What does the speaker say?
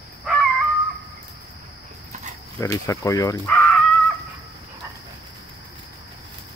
There is a coyote.